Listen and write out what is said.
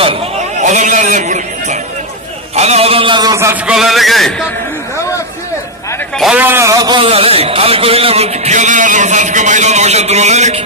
Odamlarni qani odamlarni bir tartibga olaylik, ey. Polvonlar, otbozlar, ey, qani ko'ringlar, bu piyodalarni bir tartibga maydonni bo'shattirib olaylik.